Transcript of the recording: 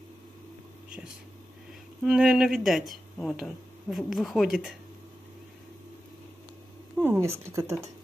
Сейчас. Ну, наверное, видать. Вот он выходит. Ну, несколько тут.